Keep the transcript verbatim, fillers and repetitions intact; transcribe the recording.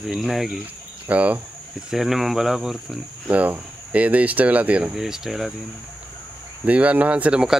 ඉන්න හැකි. ඔව්. ඉස්සෙල්ලේ මම බලාපොරොත්තු වෙන්නේ. ඔව්. ඒ දේ ඉෂ්ට වෙලා තියෙනවා. ඒ දේ ඉෂ්ට වෙලා තියෙනවා. දෙවියන් වහන්සේට මොකක්ද?